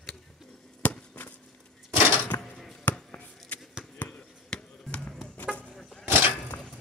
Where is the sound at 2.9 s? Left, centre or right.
Left.